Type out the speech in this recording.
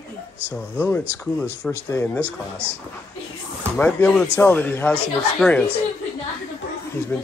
So although it's Kula's first day in this class, you might be able to tell that he has some experience. He's been